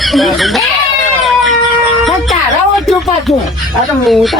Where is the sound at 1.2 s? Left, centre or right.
Centre.